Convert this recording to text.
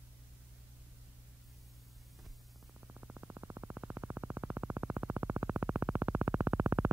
(no speech)